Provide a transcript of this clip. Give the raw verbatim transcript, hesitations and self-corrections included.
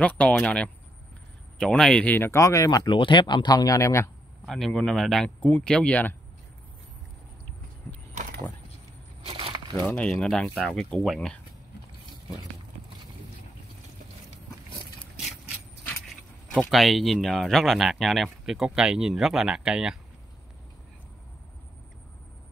Rất to nha anh em. Chỗ này thì nó có cái mạch lũa thép âm thân nha anh em nha. Anh em con này đang cúi kéo ra nè. Rỡ này nó đang tạo cái củ quẹn nè. Cốc cây nhìn rất là nạc nha anh em. Cái cốc cây nhìn rất là nạc cây nha.